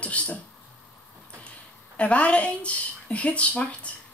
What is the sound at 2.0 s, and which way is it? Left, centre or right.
Speech, left.